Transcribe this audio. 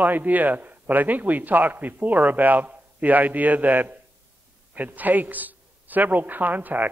Idea, but I think we talked before about the idea that it takes several contacts.